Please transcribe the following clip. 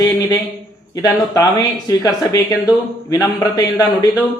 ಏನಿದೆ, ಇದನ್ನು ತಾವೇ ಸ್ವೀಕರಿಸಬೇಕೆಂದು ವಿನಮ್ರತೆಯಿಂದ ನುಡಿದು.